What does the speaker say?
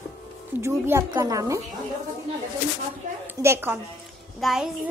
जो भी आपका नाम है। देखो गाइस।